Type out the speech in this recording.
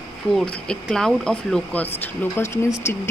Fourth, a cloud of locust. Locust means टिड्डी।